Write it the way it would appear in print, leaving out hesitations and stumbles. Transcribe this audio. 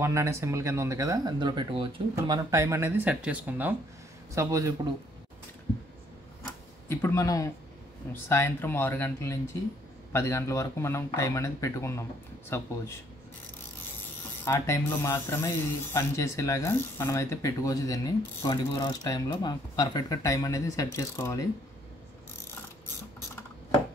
1 అనే సింబల్ కింద ఉంది కదా, అందులో పెట్టుకోవచ్చు. ఇప్పుడు మనం టైం అనేది సెట్ చేసుకుందాం. సపోజ్ ఇప్పుడు మనం సాయంత్రం 6 గంటల నుంచి 10 గంటల వరకు మనం టైం అనేది పెట్టుకున్నాం. సపోజ్ ఆ టైంలో మాత్రమే ఇది పనిచేసేలాగా మనం అయితే పెట్టుకోవచ్చు. దీన్ని 24 అవర్స్ టైంలో మనం పర్ఫెక్ట్గా టైం అనేది సెట్ చేసుకోవాలి.